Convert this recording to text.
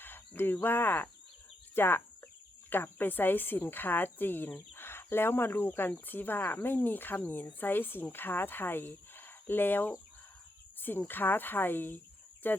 หรือว่า จะ กลับไปใช้สินค้าจีน แล้วมาดูกันซิว่าไม่มีเขมรใช้สินค้าไทย แล้ว สินค้าไทยจะ